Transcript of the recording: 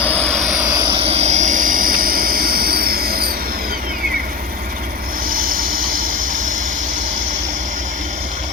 (no speech)